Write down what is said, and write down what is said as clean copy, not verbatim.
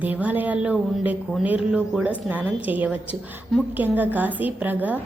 దేవాలయాల్లో ఉండే కోనేరులో కూడా స్నానం చేయవచ్చు. ముఖ్యంగా కాశీ, ప్రగ.